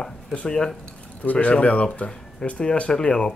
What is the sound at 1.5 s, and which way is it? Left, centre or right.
Speech, left.